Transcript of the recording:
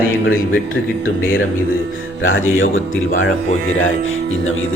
காரியங்களில் வெற்றி கிட்டும் நேரம் இது. ராஜயோகத்தில் வாழப்போகிறாய். இது.